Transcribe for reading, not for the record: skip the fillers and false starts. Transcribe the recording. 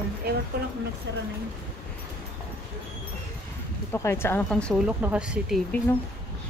Ewan ko lang kung nagsara na yun. Ito kahit saan kang sulok naka CCTV, no?